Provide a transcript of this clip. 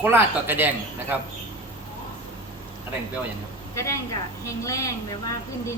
คราชกับกระแดงนะครับ กระแดงแปลว่าอย่างครับ กระแดงกับแห้งแล้งแบบว่าพื้นดิน